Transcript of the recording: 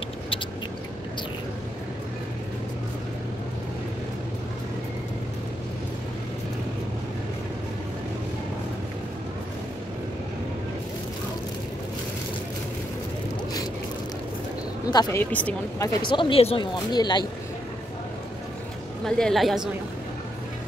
M ka fè epis, timoun. M al fè epis. Oh, m bliye zonyon an, m bliye lay. M al dèyè lay a zonyon.